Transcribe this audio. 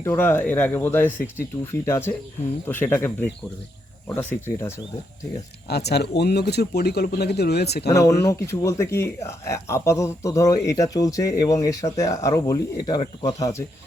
ওরা এর আগে বোধহয় 62 ফিট আছে, তো সেটাকে ব্রেক করবে, ওটা সিক্রেট আছে ওদের, ঠিক আছে। আচ্ছা, আর অন্য কিছুর পরিকল্পনা কিন্তু রয়েছে? মানে অন্য কিছু বলতে কি, আপাতত ধরো এটা চলছে, এবং এর সাথে আরও বলি, এটার একটু কথা আছে।